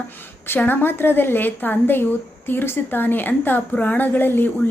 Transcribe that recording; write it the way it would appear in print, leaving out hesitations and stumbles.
ಕ್ಷಣ ಮಾತ್ರದಲ್ಲೇ ತಂದೆಯು ತೀರಿಸುತ್ತಾನೆ ಅಂತ ಪುರಾಣಗಳಲ್ಲಿ.